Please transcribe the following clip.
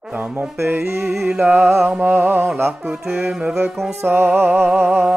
Dans mon pays, l'Armor, la coutume veut qu'on sorte.